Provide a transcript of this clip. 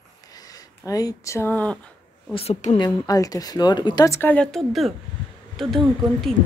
Aici o să punem alte flori. Uitați că alea tot dă. Tot dă în continuu.